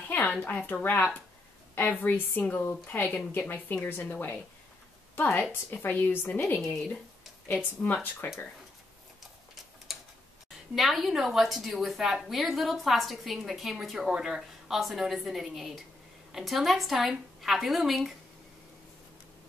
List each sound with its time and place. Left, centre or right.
0.1 s speech: centre
1.8 s a woman's voice: left
6.6 s a woman's voice: centre
7.4 s a woman's voice: left
9.9 s tick-tock: centre
10.7 s a woman's voice: centre